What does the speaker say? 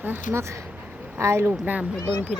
มาถ่ายรูปน้ำให้เบิ่งพี่